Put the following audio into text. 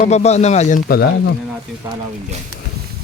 Pababa na nga yan pala, no? Tingnan natin yung tanawin dyan.